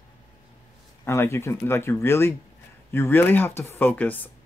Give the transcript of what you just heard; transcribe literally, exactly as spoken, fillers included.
And like you can, like you really, you really have to focus.